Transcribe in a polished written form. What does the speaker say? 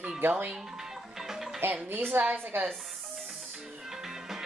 Keep going. And these guys, I gotta.